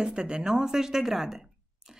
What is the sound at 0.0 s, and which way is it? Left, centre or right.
A woman's voice, centre.